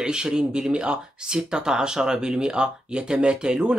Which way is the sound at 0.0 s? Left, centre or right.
Centre.